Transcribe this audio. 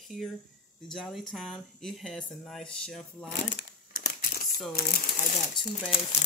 Here, the Jollytime, it has a nice shelf life. So I got 2 bags of